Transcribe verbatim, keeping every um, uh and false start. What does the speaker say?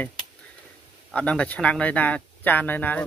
អត់ដឹងថាឆ្នាំងនៅណាចាននៅណា។